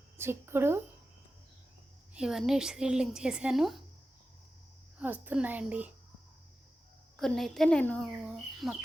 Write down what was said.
చిక్కుడు ఇవన్నీ సీడ్లింగ్ చేశాను, వస్తున్నాయండి. కొన్ని అయితే నేను మొక్క.